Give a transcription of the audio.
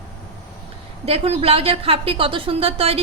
দেখুন ব্লাউজের খাপটি কত সুন্দর তৈরি।